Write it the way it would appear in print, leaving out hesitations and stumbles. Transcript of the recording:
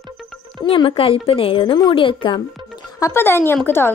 ഇനി നമുക്ക് അല്പനേരം ഒന്ന് മൂടി വെക്കാം. അപ്പോൾ തന്നെ നമുക്ക്